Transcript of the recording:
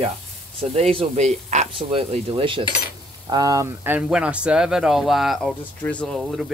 So these will be absolutely delicious. And when I serve it, I'll just drizzle a little bit.